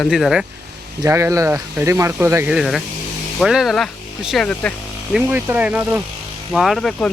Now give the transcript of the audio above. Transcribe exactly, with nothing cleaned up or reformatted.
ತಂದಿದ್ದಾರೆ. ಜಾಗ ಎಲ್ಲ ರೆಡಿ ಮಾಡ್ಕೊಳ್ಳೋದಾಗಿ ಹೇಳಿದ್ದಾರೆ. ಒಳ್ಳೇದಲ್ಲ, ಖುಷಿ ಆಗುತ್ತೆ. ನಿಮಗೂ ಈ ಥರ ಏನಾದರೂ ಮಾಡಬೇಕು.